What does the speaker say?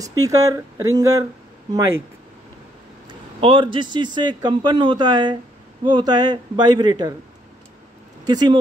Speaker, ringer, mic. और जिस चीज़ से कंपन होता है वो होता है वाइब्रेटर। किसी।